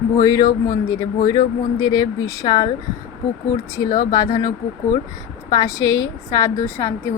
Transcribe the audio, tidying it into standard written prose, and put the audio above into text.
ভৈরব মন্দিরে। ভৈরব মন্দিরে বিশাল পুকুর ছিল, বাঁধানো পুকুর, পাশেই শ্রাদ্ধ শান্তি।